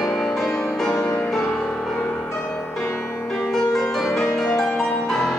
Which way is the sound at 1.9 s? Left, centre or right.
Centre.